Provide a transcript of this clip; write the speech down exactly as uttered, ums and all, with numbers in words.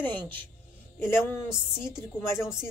Ele é um cítrico, mas é um cítrico.